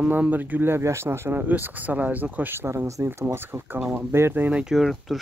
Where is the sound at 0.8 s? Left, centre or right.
Right.